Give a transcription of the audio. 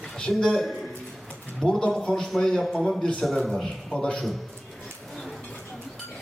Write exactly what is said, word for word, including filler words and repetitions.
Şimdi burada bu konuşmayı yapmamın bir sebebi var. O da şu.